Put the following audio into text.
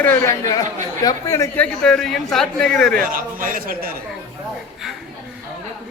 அங்க எப்ப எனக்கு கேக்கு தருவீங்கன்னு சாப்பிட்டுனேங்கிறாரு. சொல்லிட்டாரு.